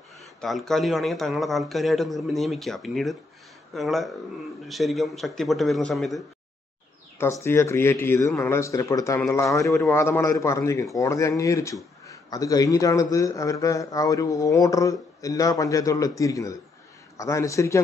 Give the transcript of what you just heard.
താൽക്കാലികമാണെങ്കിൽ തങ്ങളെ താൽക്കാലികമായിട്ട് നിയമിക്കുക, പിന്നീട് ഞങ്ങളെ ശരിക്കും ശക്തിപ്പെട്ട് വരുന്ന സമയത്ത് തസ്തിക ക്രിയേറ്റ് ചെയ്ത് ഞങ്ങളെ സ്ഥിരപ്പെടുത്താമെന്നുള്ള ആ ഒരു വാദമാണ് അവർ പറഞ്ഞിരിക്കുന്നത്. കോടതി അംഗീകരിച്ചു. അത് കഴിഞ്ഞിട്ടാണിത് അവരുടെ ആ ഒരു ഓർഡർ എല്ലാ പഞ്ചായത്തുകളിലും എത്തിയിരിക്കുന്നത്. അതനുസരിക്കാൻ.